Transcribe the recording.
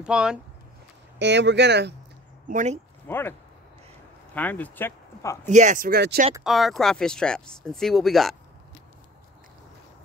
Pond. And we're gonna, morning. Morning. Time to check the pond. Yes, we're gonna check our crawfish traps and see what we got.